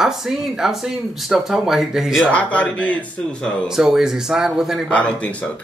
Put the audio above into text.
I've seen stuff talking about that he signed. I thought he did too. So is he signed with anybody? I don't think so.